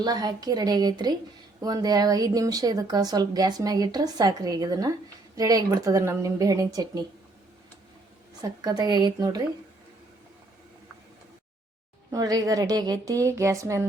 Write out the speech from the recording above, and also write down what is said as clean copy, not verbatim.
ಎಲ್ಲ ಹಾಕಿ ರೆಡಿ ಆಗೈತ್ರಿ. ಒಂದು 5 ನಿಮಿಷ ಇದಕ್ಕೆ ಸ್ವಲ್ಪ ಗ್ಯಾಸ್ ಮ್ಯಾಗ ಇಟ್ರೆ ಸಾಕ್ರಿ. ಈಗ ಇದನ್ನು ರೆಡಿ ಆಗಿಬಿಡ್ತದ್ರಿ ನಮ್ಮ ನಿಂಬೆ ಹಣ್ಣಿನ ಚಟ್ನಿ. ಸಖತ್ತಾಗಿ ಆಗೈತೆ ನೋಡ್ರಿ. ನೋಡ್ರಿ, ಈಗ ರೆಡಿ ಆಗೈತಿ. ಗ್ಯಾಸ್ ಮ್ಯಾಗ.